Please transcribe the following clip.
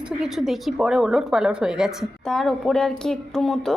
কিছু দেখি পরে ওলট পালট হয়ে গেছে। তার ওপরে আর কি একটু মতো।